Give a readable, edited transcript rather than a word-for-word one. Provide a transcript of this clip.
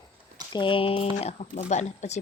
Okay, oh, baba na pa si.